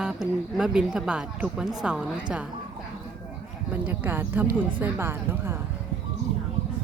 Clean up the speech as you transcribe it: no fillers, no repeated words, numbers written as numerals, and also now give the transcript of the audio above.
เพิ่นมาบิณฑบาตทุกวันเสาร์เนาะจ้ะ บรรยากาศทำบุญใส่บาตรเนาะค่ะ